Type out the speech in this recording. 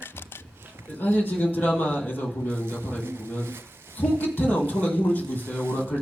사실 지금 드라마에서 보면 응답하라에서 보면 손끝에는 엄청나게 힘을 주고 있어요. 오라클.